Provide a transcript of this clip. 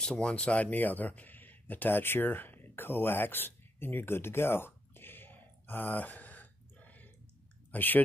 To one side and the other. Attach your coax and you're good to go. I should